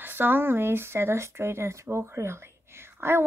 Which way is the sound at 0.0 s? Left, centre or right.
Right.